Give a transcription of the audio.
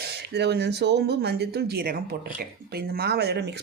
இதில் கொஞ்சம் சோம்பு, மஞ்சத்தூள், ஜீரகம் போட்டிருக்கேன். இப்போ இந்த மாவை அதோட மிக்ஸ்.